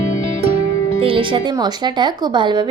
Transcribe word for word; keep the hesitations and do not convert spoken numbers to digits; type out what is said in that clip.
তেলের সাথে মশলাটা খুব ভালোভাবে।